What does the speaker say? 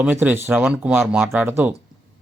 సౌమిత్రి శ్రవణ్ కుమార్ మాట్లాడుతూ.